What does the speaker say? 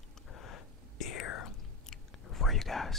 Ear for you guys.